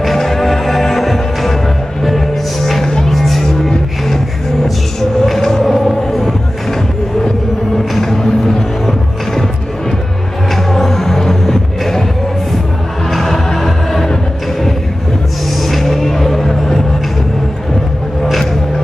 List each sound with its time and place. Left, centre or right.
0.0 s music: centre
5.2 s vehicle: centre
7.7 s music: centre
13.1 s music: centre
15.6 s music: centre
18.2 s music: centre